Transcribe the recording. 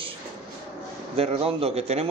De redondo que tenemos.